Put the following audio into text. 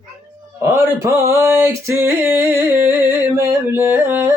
Arpa ektim evler.